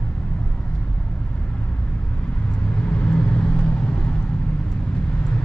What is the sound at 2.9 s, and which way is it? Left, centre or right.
Vehicle, left.